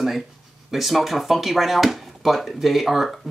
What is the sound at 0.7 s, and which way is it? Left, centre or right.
Speech, centre.